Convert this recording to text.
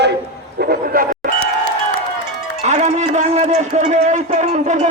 আগামী বাংলাদেশ করবে এই তরুণ।